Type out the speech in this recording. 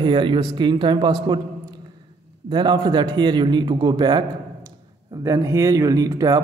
Here your screen time passcode. Then after that, here you need to go back. Then here you will need to tap.